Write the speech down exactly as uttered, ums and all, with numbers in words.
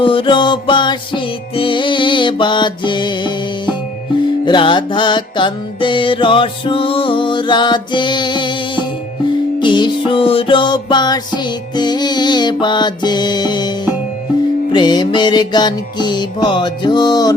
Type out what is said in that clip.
বাঁশিতে বাজে, রাধা কান্দে রস রাজে, কিশোর বাঁশিতে বাজে, প্রেমের গান কি ভজন।